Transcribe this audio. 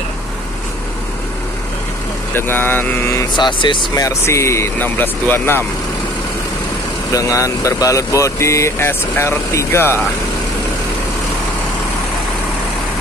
Dengan sasis Mercy 1626 dengan berbalut bodi SR3.